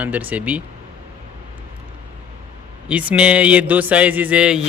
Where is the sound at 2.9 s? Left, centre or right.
Centre.